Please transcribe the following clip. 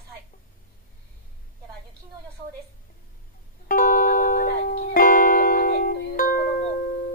さい。では雪の予想です。今はまだ雪ではなく雨というところも。